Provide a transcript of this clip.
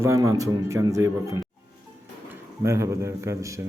Allah'a emanet olun. Kendinize iyi bakın. Merhaba değerli kardeşlerim.